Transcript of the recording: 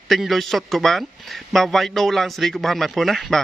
ទិញលុយសុទ្ធក៏បានបាទវាយដូរឡើងសេរីក៏បានបងប្អូនណាបាទ។